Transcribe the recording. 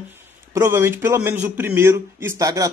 Provavelmente pelo menos o primeiro está gratuito.